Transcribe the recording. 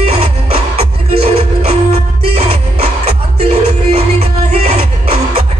तुझको शर्म क्यों आती है? कातिल तेरी निगाहें।